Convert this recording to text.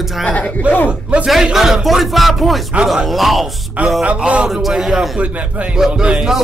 Time. Look, Dame Lillard, 45 points with a loss, bro. I love the way y'all putting that pain on Dame.